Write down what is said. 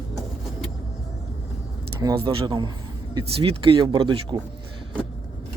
У нас даже там підсвітки є в бардачку.